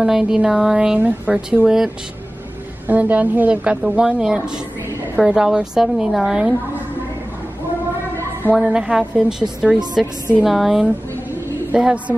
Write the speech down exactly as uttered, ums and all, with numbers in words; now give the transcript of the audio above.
ninety-nine for two inch. And then down here they've got the one inch for a dollar seventy-nine. One and a half inch is three sixty-nine. They have some